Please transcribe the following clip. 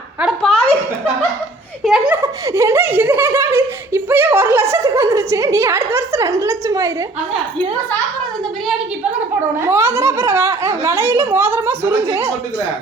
அட பாவி, என்ன என்ன இது? இப்பயே 1 லட்சத்துக்கு வந்துருச்சு. நீ அடுத்த வருஷம் 2 லட்சம் ஆயிரு. அதான் இப்ப சாப்பிடுறது இந்த பிரியாணிக்கு இப்பதானே போடணும். மோதிரம் அப்புறம் வளையல மோதிரமா சுருங்கு. போட்டுக்கிறேன்.